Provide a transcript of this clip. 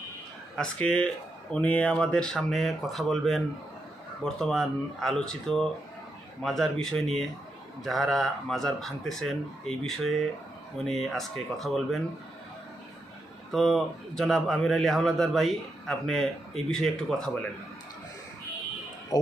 আজকে উনি আমাদের সামনে কথা বলবেন বর্তমান আলোচিত মাজার বিষয় নিয়ে, যাহারা মাজার ভাঙতেছেন এই বিষয়ে উনি আজকে কথা বলবেন। তো জনাব আমির আলী হাওলাদার ভাই, আপনি এই বিষয়ে একটু কথা বলেন।